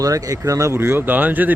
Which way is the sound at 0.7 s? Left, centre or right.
Right.